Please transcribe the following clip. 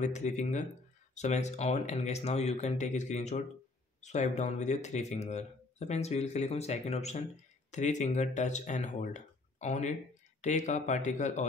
With three finger. So friends, on, and guys, now you can take a screenshot, swipe down with your three finger. So friends, we will click on second option, three finger touch and hold. On it, take a particle or